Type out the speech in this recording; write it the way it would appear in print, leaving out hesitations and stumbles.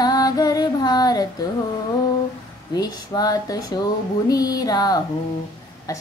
सागर भारत हो, विश्वात शोभुनी राहो.